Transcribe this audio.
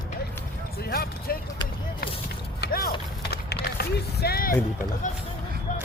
So you have to take what they give you. Now, if he said, Ay, hindi pala.